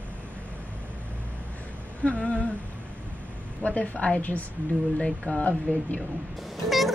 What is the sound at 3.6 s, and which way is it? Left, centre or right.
Speech, left.